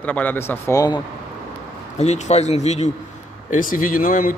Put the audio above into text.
Trabalhar dessa forma. A gente faz um vídeo, esse vídeo não é muito